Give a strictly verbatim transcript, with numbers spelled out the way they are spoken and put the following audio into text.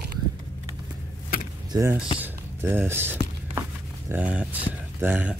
This, this, that, that.